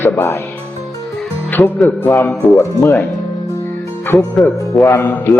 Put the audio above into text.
สบาย ทุกข์ด้วยความปวดเมื่อย ทุกข์ด้วยความ